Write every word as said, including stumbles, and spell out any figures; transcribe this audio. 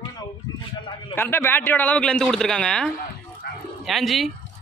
கரெக்டாக பேட்டரியோட அளவுக்கு லென்த்து கொடுத்துருக்காங்க. ஏஞ்சி.